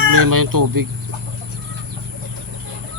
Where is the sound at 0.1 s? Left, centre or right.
Right.